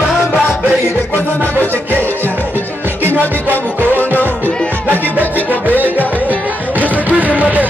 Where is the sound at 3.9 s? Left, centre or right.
Left.